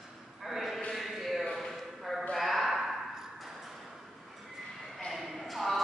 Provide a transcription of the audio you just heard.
I'm going to either do a wrap and call.